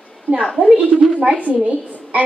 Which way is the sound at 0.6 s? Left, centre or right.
Right.